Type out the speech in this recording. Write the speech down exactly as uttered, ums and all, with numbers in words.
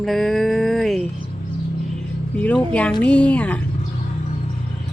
เลย มีลูกยางเนี่ย